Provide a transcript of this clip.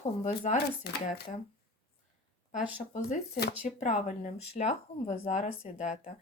Ви зараз йдете? Перша позиція: чи правильним шляхом ви зараз йдете?